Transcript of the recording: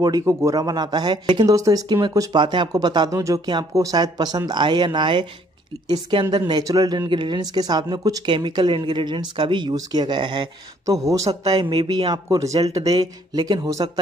Body को गोरा बनाता है। लेकिन दोस्तों इसकी मैं कुछ बातें आपको बता दूं जो कि आपको शायद पसंद आए या ना आए। इसके अंदर नेचुरल इंग्रेडिएंट्स के साथ में कुछ केमिकल इंग्रेडिएंट्स का भी यूज़ किया गया है, तो हो सकता है मे बी आपको रिजल्ट दे, लेकिन हो सकता